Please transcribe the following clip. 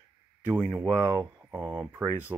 Doing well. Praise the